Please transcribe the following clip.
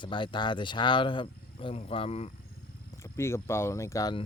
สบายตาแต่เช้านะครับ เพิ่มความ กระปรี้กระเปร่าในการ